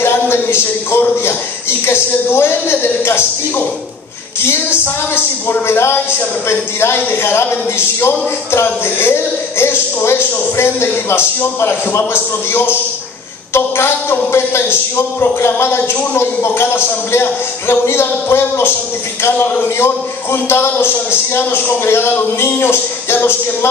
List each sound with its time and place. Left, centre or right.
0.0 s a man's voice: left
4.5 s a man's voice: left
8.6 s a man's voice: left